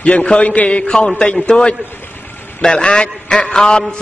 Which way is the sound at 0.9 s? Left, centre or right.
Centre.